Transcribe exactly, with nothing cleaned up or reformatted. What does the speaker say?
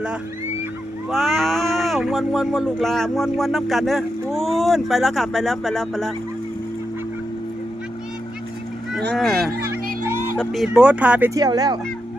แล้ว ว้าวมวนมวนมวนลูกหลามวนมวนน้ำกันเด้อคุณไปแล้วค่ะไปแล้วไปแล้วไปแล้ว เออสปีดโบ๊ทพาไปเที่ยวแล้ว